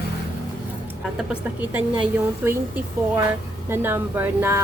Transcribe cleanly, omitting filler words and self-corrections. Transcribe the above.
Tapos nakita niya yung 24 na number na.